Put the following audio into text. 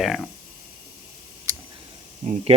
Hingke.